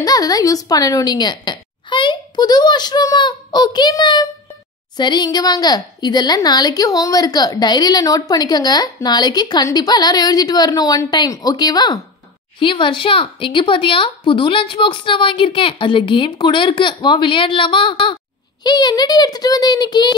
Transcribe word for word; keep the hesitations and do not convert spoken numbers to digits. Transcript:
அதை தான் யூஸ் பண்ணணும் நீங்க. ஹை, புது வாஷ்ரூமா? Okay ma'am. சரி, இங்க வாங்க. இதெல்லாம் நாளைக்கு ஹோம்ஒர்க், டைரியில நோட் பண்ணிக்கோங்க. நாளைக்கு கண்டிப்பா எல்லாரும் எழுதிட்டு வரணும் ஒன் டைம், ஓகேவா? ஹே வர்ஷா, இங்க பாத்தியா, புது லஞ்ச் பாக்ஸ் நான் வாங்கியிருக்கேன். அதுல கேம் கூட இருக்கு, வா விளையாடலாமா? ஏ என்னடி எடுத்துட்டு வந்த இன்னைக்கு?